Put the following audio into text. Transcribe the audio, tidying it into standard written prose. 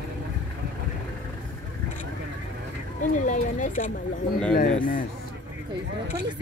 Hii ni lioness ama lion? Lioness. Kwani.